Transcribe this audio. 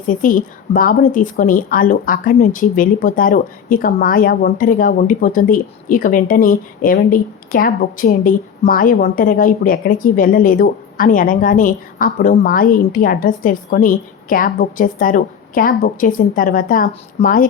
చేసేసి బాబును తీసుకొని వాళ్ళు అక్కడి నుంచి వెళ్ళిపోతారు. ఇక మాయ ఒంటరిగా ఉండిపోతుంది. ఇక వెంటనే ఏవండి క్యాబ్ బుక్ చేయండి, మాయ ఒంటరిగా ఇప్పుడు ఎక్కడికి వెళ్ళలేదు అని అనగానే అప్పుడు మాయ ఇంటి అడ్రస్ తెలుసుకొని క్యాబ్ బుక్ చేస్తారు. క్యాబ్ బుక్ చేసిన తర్వాత మాయ.